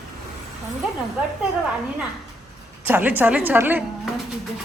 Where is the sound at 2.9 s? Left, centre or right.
Centre.